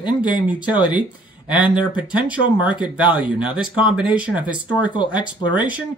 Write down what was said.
In-game utility and their potential market value. Now, this combination of historical exploration